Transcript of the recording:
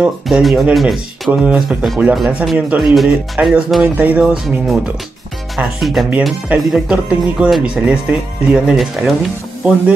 De Lionel Messi, con un espectacular lanzamiento libre a los 92 minutos. Así también, el director técnico del albiceleste, Lionel Scaloni, pondera